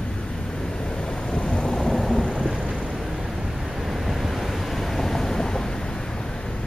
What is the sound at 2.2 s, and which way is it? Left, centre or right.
Thunder, centre.